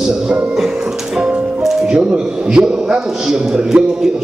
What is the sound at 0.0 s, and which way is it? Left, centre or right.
Music, centre.